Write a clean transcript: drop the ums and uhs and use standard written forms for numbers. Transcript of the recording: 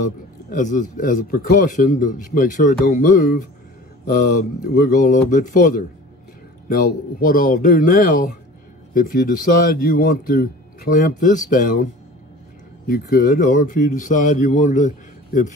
As a precaution, to make sure it don't move, we'll go a little bit further. Now, what I'll do now, if you decide you want to clamp this down, you could, or if you decide you wanted to, if